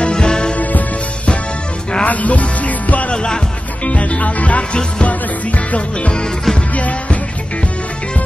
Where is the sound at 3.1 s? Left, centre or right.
Left.